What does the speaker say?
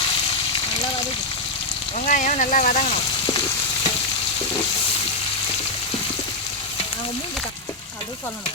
நல்லா வதக்கு. வெங்காயம் நல்லா வதங்கணும். அவங்க மூஞ்சி அதுவும் சொல்லணும்.